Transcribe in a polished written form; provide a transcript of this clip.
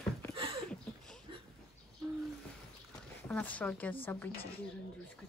Она в шоке от событий.